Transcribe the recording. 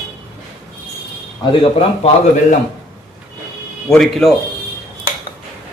அதுக்கப்புறம் பாகு வெல்லம் 1 கிலோ.